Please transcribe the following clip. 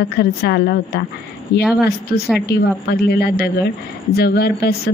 खर्च आला होता. या वास्तूसाठी वापरलेला दगड जवळपास.